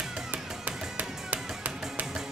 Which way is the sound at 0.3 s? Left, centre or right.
Right.